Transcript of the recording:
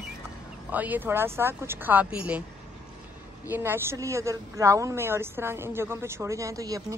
और ये थोड़ा सा कुछ खा पी लें। ये नेचुरली अगर ग्राउंड में और इस तरह इन जगहों पे छोड़े जाएं तो ये अपनी।